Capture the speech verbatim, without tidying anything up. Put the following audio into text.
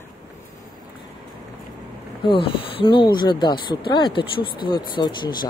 Ох, ну, уже, да, с утра это чувствуется очень жарко.